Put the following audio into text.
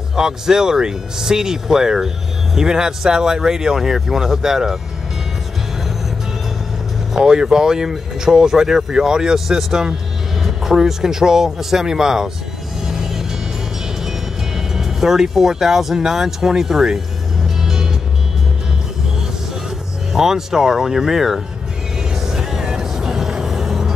Auxiliary, CD player. You even have satellite radio in here if you want to hook that up. All your volume controls right there for your audio system. Cruise control. That's how many miles? 34,923. OnStar on your mirror.